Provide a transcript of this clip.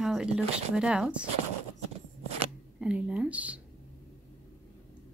How it looks without any lens.